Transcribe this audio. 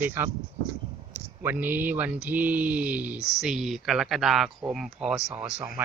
ดีครับ วันนี้วันที่ 4 กรกฎาคม พศ.